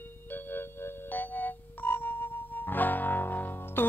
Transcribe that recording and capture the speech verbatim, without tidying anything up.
(no speech)